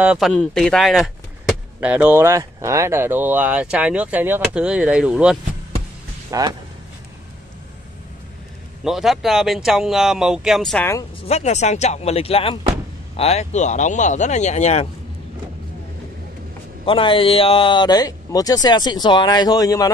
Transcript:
phần tì tay này, để đồ đây. Đấy, để đồ chai nước các thứ thì đầy đủ luôn. Đấy. Nội thất bên trong màu kem sáng, rất là sang trọng và lịch lãm. Đấy, cửa đóng mở rất là nhẹ nhàng. Con này đấy, một chiếc xe xịn sò này thôi nhưng mà nó.